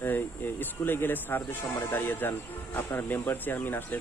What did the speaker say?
স্কুলে গেলে স্যারদের সম্মানে দাঁড়িয়ে যান, আপনার মেম্বার চেয়ারম্যান আসলে।